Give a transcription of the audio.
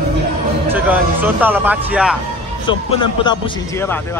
这个你说到了芭提雅，总不能不到步行街吧，对吧？